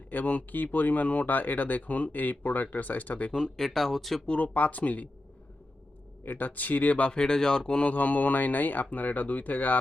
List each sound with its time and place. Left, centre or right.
0.1 s speech: left
3.3 s speech: centre
4.3 s speech: left
6.2 s speech: left
7.1 s speech: centre
7.9 s speech: left